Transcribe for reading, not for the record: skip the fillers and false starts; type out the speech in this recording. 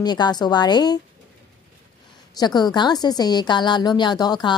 မြစ်ကဆိုပါတယ်။ ယခုကစစ်စင်ရေးကာလလွတ်မြောက်သောအခါ။